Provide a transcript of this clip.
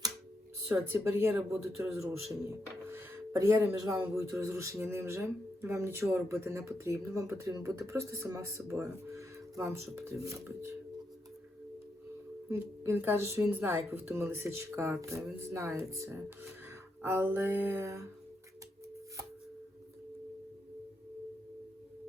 Все, ці бар'єри будуть розрушені. Бар'єри між вами будуть розрушені ним же. Вам нічого робити не потрібно. Вам потрібно бути просто сама з собою. Вам що потрібно робити? Він каже, що він знає, як ви втомилися чекати. Він знає це. Але.